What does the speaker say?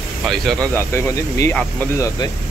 हयसरला जातोय म्हणजे मी आतमध्ये जातोय.